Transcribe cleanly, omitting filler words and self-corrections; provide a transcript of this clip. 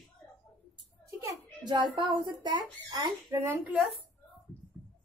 ठीक है, जालपा हो सकता है, एंड रेनंकुलस।